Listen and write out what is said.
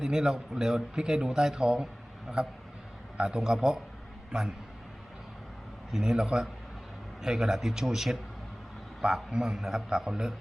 ทีนี้เราเดี๋ยวพลิกให้ดูใต้ท้องนะครับ ตรงกระเพาะมัน ทีนี้เราก็ ใช้กระดาษทิชชู่เช็ด ปากมั่งนะครับ ปากเขาเลอะ